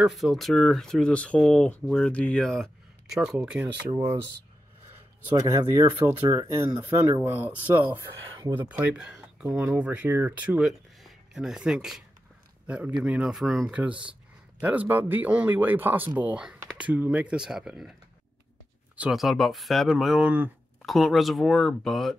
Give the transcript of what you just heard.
Air filter through this hole where the charcoal canister was, so I can have the air filter in the Fenderwell itself with a pipe going over here to it, and I think that would give me enough room, because that is about the only way possible to make this happen. So I thought about fabbing my own coolant reservoir, but